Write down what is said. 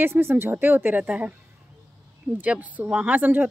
इसमें समझौते होते रहता है। जब वहाँ समझौता।